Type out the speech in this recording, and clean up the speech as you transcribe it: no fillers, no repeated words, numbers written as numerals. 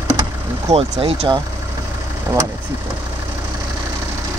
Un colț aici, o mare țică.